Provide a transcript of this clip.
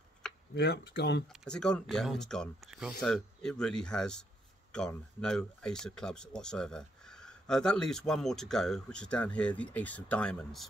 Yeah, it's gone. Has it gone? Yeah, it's gone. It's gone. So it really has gone. No ace of clubs whatsoever. That leaves one more to go, which is down here, the ace of diamonds.